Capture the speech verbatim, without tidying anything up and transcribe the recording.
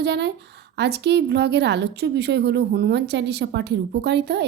জানাই। আজকে এই ব্লগের আলোচ্য বিষয় হলো হনুমান চালিসা পাঠের উপকারিতা।